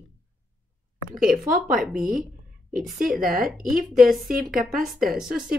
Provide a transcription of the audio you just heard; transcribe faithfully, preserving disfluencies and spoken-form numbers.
Okay, for part B, it said that if the same capacitor, so same